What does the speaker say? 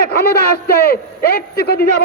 ক্ষমতা আসছে, একটুকু।